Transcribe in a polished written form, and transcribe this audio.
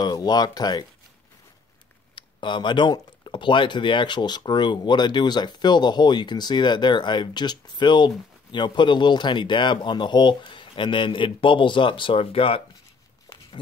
Loctite. I don't apply it to the actual screw. What I do is I fill the hole. You can see that there. I've just filled, you know, put a little tiny dab on the hole, and then it bubbles up. So I've got,